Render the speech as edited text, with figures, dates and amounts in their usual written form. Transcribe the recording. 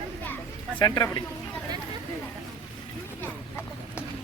Centre பிடி.